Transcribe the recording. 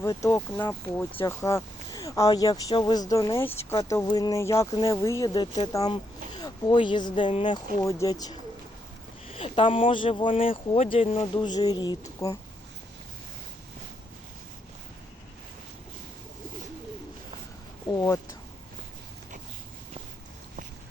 Квиток на потяг. А якщо ви з Донецька, то ви ніяк не виїдете, там поїзди не ходять. Там, може, вони ходять, але дуже рідко. От.